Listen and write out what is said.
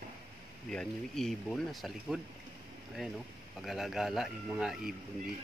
Yan yung ibon nasa likod. Ayan oh, pagala-gala yung mga ibon.